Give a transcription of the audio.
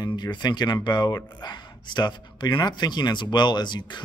you're thinking about stuff, but you're not thinking as well as you could.